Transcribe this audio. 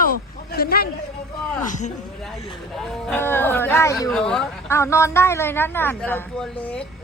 ขึ้นทาง เออ ได้อยู่ อ้าว นอนได้เลยนะนั่น แต่เราตัวเล็ก